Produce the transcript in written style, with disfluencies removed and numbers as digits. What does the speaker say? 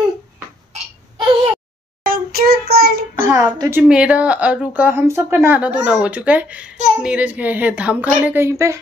हाँ तो जी मेरा अरु का हम सबका नहाना धोना हो चुका है। नीरज गए हैं धाम खाने कहीं पे।